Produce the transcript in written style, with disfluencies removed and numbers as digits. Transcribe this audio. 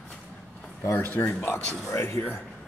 Power steering box is right here.